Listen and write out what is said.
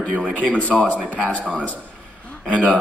Deal. And they came and saw us, and they passed on us. And